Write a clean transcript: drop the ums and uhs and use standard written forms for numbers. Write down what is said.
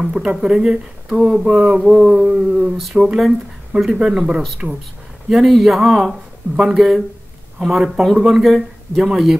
हम पुटअप करेंगे तो वो stroke length multiply number of strokes, यानी यहाँ बन गए हमारे पाउंड बन गए, जमा ये।